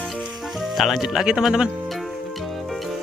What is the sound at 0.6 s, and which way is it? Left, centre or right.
Speech, centre.